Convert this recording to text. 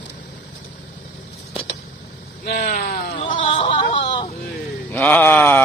Nah. Nah.